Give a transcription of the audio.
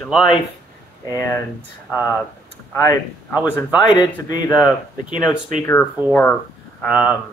Life, and I was invited to be the keynote speaker for